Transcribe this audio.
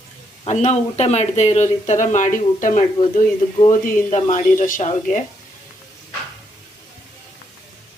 ಅನ್ನ ಊಟ ಮಾಡದೇ ಇರೋರು ಈ ಥರ ಮಾಡಿ ಊಟ ಮಾಡ್ಬೋದು. ಇದು ಗೋಧಿಯಿಂದ ಮಾಡಿರೋ ಶಾವಿಗೆ.